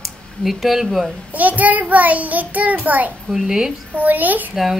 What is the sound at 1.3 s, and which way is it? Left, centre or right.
A child's voice, right.